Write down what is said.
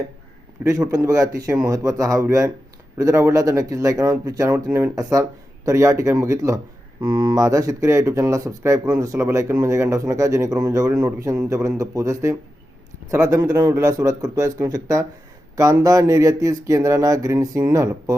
Video शेवटपर्यंत बघा, अतिशय महत्त्वाचा हा व्हिडिओ आहे. व्हिडिओ जर आवडला तर नक्कीच लाईक करा. चॅनलवरती नवीन असाल तर या ठिकाणी बघितलं, माझा शेतकरी या यूट्यूब चॅनलला सबस्क्राईब करून जसं बेल आयकन म्हणजे घंटा असू नका, जेणेकरून माझ्याकडे नोटिफिकेशन तुमच्यापर्यंत पोहोचते. चला तर मित्रांनो, व्हिडिओला सुरुवात करतोय. करू शकता, कांदा निर्यातीस केंद्रांना ग्रीन सिग्नल.